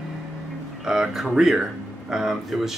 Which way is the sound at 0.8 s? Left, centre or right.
Centre.